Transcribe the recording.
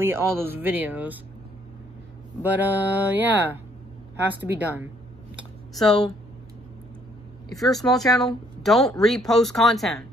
Delete all those videos. But, yeah, has to be done. So, if you're a small channel, don't repost content.